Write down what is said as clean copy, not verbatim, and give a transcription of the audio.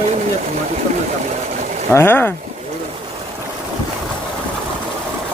Aha.